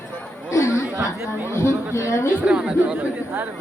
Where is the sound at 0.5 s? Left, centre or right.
Left.